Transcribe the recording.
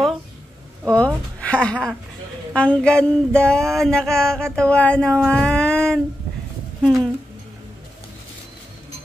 Oh, ang ganda. Nakakatawa naman.